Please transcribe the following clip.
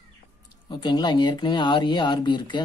ஓகேங்களா? இங்கே ஏற்கனவே ஆர்ஏ ஆர்பி இருக்குது.